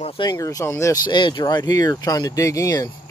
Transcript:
My fingers on this edge right here trying to dig in.